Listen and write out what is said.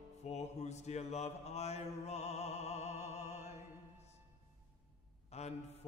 For whose dear love I rise, and